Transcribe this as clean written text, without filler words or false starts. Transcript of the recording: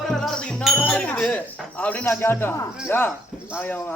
விளையாடுறதுக்கு என்னடா இருக்குது அப்படின்னு நான் கேட்டேன். ஏன் நான் என்